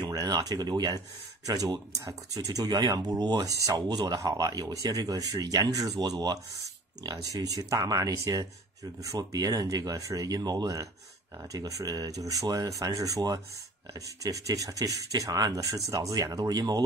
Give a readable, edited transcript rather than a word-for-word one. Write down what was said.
种人啊，这个留言这就远远不如小吴做的好了。有些这个是言之凿凿啊，去大骂那些是说别人这个是阴谋论啊，这个是就是说凡是说这场案子是自导自演的，都是阴谋论。